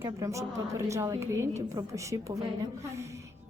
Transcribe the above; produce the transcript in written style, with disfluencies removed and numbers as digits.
Прям щоб попереджали клієнтів про пощіпування.